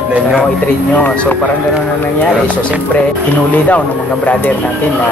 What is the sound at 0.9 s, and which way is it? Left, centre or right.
Speech, left.